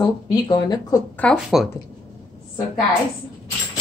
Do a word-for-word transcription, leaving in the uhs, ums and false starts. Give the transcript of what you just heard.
So we gonna cook cow foot. So guys,